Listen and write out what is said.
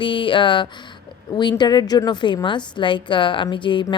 উইন্টারের জন্য famous. Like আমি যে